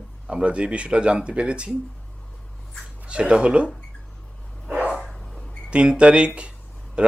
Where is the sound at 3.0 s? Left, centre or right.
Right.